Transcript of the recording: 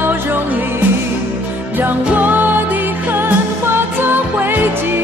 容里，让我的恨化作灰烬。